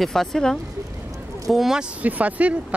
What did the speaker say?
C'est facile, hein? Pour moi, c'est facile.